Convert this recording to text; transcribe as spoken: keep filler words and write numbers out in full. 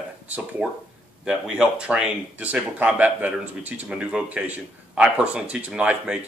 Support that we help train disabled combat veterans. We teach them a new vocation. I personally teach them knife making.